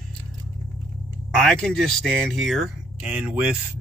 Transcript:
I can just stand here and with